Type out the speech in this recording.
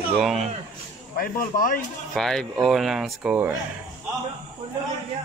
Bong. 5 ball, boy. 5-all ang score.